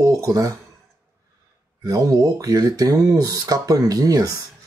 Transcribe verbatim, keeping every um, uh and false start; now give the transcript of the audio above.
Louco, né? Ele é um louco e ele tem uns capanguinhas.